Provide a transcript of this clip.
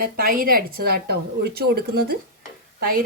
തൈര് അടിച്ചതാട്ടോ ഒഴിച്ചു കൊടുക്കുന്നത്. തൈര്.